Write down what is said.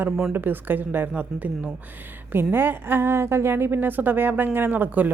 Biscuit ഉണ്ടായിരുന്നു, അതും തിന്നു. പിന്നെ കല്യാണി പിന്നെ സ്വതവേ അവിടെ ഇങ്ങനെ നടക്കുമല്ലോ.